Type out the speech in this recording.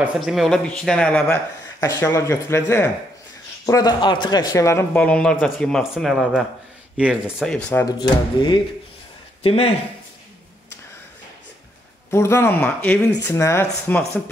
Varsa demək olar bir iki dənə əlavə əşyalar götürüləcək. Burada artıq əşyaların balonlar da yığmaq üçün əlavə yerdir. Ev sahibi düzəldib. Demək, buradan amma evin içinə çıxmaq üçün.